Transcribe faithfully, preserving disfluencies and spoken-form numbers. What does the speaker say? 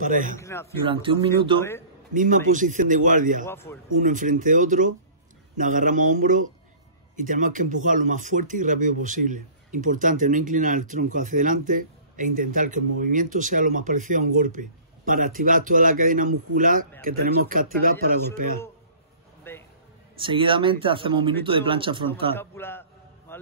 Pareja. Durante un minuto, misma posición de guardia, uno enfrente de otro, nos agarramos hombros y tenemos que empujar lo más fuerte y rápido posible. Importante no inclinar el tronco hacia adelante e intentar que el movimiento sea lo más parecido a un golpe, para activar toda la cadena muscular que tenemos que activar para golpear. Seguidamente hacemos un minuto de plancha frontal.